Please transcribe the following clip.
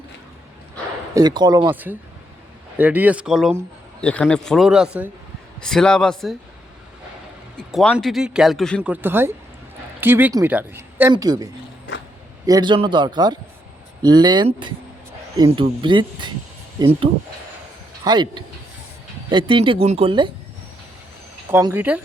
এই যে কলম আছে, রেডিয়াস কলম, এখানে ফ্লোর আছে, স্ল্যাব আছে। কোয়ান্টিটি ক্যালকুলেশন করতে হয় কিউবিক মিটারে, এম কিউবে। এর জন্য দরকার length into breadth into height। এই তিনটে গুণ করলে কংক্রিটের।